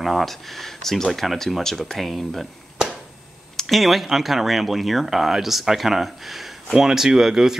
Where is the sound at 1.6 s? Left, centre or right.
Centre.